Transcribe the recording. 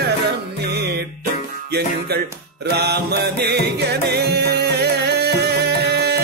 கரம் நீட்டும் எங்கள் ராமநேயனே.